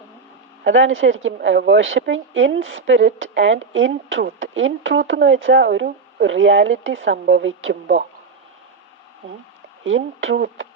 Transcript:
അതാണ് ശരിക്കും worshipping in spirit and in truth. In truth എന്ന് വെച്ചാൽ ഒരു റിയാലിറ്റി സംഭവിക്കുമ്പോൾ, ഇൻ ട്രൂത്ത്.